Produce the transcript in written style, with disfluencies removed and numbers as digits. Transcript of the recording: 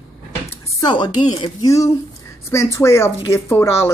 So again, if you spend 12, you get $4.